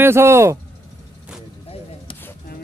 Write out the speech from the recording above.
100۔